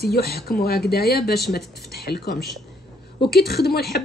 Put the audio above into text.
يحكموا هكذايا باش ما تتفتح لكمش. وكي تخدموا الحبة.